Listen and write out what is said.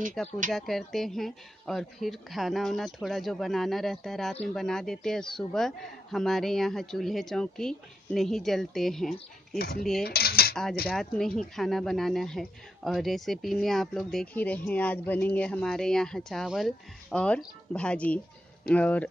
का पूजा करते हैं और फिर खाना वाना थोड़ा जो बनाना रहता है रात में बना देते हैं। सुबह हमारे यहाँ चूल्हे चौकी नहीं जलते हैं, इसलिए आज रात में ही खाना बनाना है। और रेसिपी में आप लोग देख ही रहे हैं, आज बनेंगे हमारे यहाँ चावल और भाजी। और।